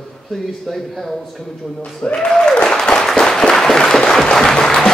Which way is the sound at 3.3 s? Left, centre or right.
Centre.